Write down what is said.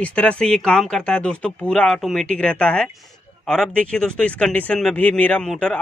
इस तरह से ये काम करता है दोस्तों, पूरा ऑटोमेटिक रहता है। और अब देखिए दोस्तों, इस कंडीशन में भी मेरा मोटर।